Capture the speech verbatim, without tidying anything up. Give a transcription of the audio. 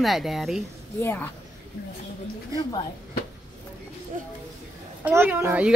That, Daddy. Yeah. Goodbye. Can we go now? All right, you.